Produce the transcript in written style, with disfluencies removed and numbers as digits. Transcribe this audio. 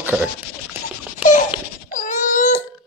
Okay.